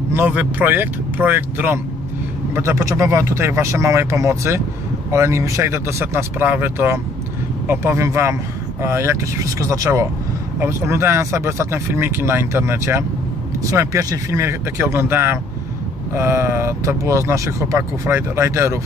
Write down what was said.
Nowy projekt, projekt dron. Będę potrzebował tutaj waszej małej pomocy, ale nim przejdę do sedna sprawy, to opowiem wam, jak to się wszystko zaczęło. Oglądałem sobie ostatnio filmiki na internecie. W sumie pierwszy film, jaki oglądałem, to było z naszych chłopaków riderów.